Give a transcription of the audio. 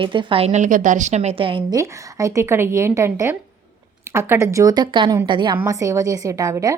అయితే ఫైనల్గా దర్శనం అయితే అయింది. అయితే ఇక్కడ ఏంటంటే అక్కడ జ్యోతక్క అని ఉంటుంది, అమ్మ సేవ చేసేట ఆవిడ.